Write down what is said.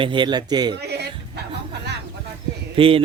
เป็นเฮ็ดละเจ้ เฮ็ดห้องพลังก็นอนเจ๊ พี่